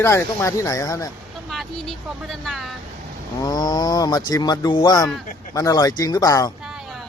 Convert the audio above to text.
ได้เนี่ยต้องมาที่ไหนอะครับเนี่ย ต้องมาที่นิคมพัฒนา อ๋อ มาชิมมาดูว่ามันอร่อยจริงหรือเปล่า ใช่ค่ะ